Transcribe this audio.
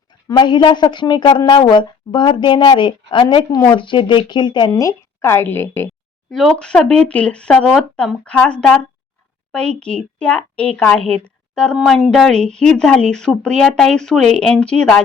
महिला सक्षमीकरणावर भर देणारे अनेक मोर्चे देखील त्यांनी काढले. लोकसभेतील सर्वोत्तम खासदारपैकी त्या एक आहेत. तर मंडळी, ही झाली सुप्रियाताई सुळे यांची.